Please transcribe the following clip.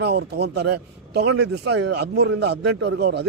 ಅವ್ರು ತೊಗೊತಾರೆ. ತೊಗೊಂಡಿದ್ದ ದಿವಸ 13ರಿಂದ 18ವರೆಗೂ ಅವ್ರು.